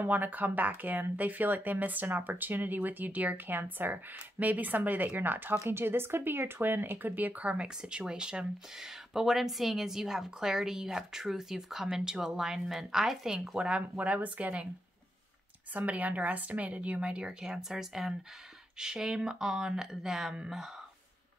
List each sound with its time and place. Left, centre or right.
0.0 s speech: right
7.7 s speech: centre
13.9 s a woman's voice: right
15.7 s a woman's voice: right; by 20.7 s centre